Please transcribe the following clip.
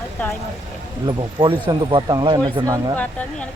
தாய்மாருக்கு. இல்லை, இப்போ போலீஸ் வந்து பார்த்தாங்களா, என்ன சொன்னாங்க? பார்த்தாங்க. எனக்கு.